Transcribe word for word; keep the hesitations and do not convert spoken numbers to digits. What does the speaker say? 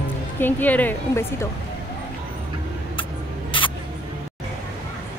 ¿Quién quiere un besito?